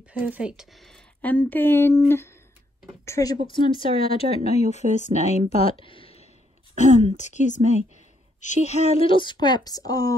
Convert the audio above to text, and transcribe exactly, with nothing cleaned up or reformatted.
Perfect. And then Treasure Books, and I'm sorry I don't know your first name, but excuse me, she had little scraps of